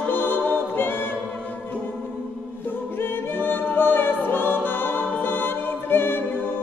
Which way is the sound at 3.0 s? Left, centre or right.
Left.